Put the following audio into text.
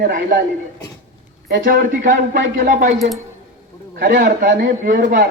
राहायला आलेली आहे. याच्यावरती काय उपाय केला पाहिजे? खऱ्या अर्थाने बिअर बार.